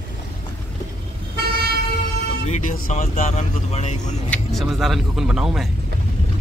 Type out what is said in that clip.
तो वीडियो समझदारन को तो बनाई कौन, समझदारन को कौन बनाऊं मैं।